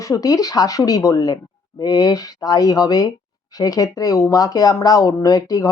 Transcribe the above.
প্রসূতির শাশুড়ি বললেন, বেশ, তাই হবে। সেক্ষেত্রে উমাকে আমরা অন্য একটি।